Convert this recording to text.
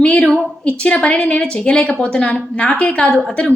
మీరు ఇచ్చిన పనిని నేను చెయ్యలేకపోతున్నాను. నాకే కాదు, అతను.